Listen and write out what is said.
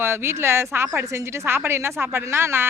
வீட்டில் சாப்பாடு செஞ்சுட்டு, சாப்பாடு என்ன சாப்பாடுனா, நான்